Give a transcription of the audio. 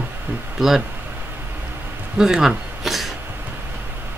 Blood. Moving on.